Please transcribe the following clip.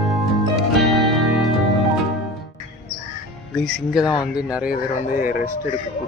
Guys, இங்கே தான் வந்து நிறைய பேர் வந்து ரெஸ்ட் எடுக்கக்கூடிய.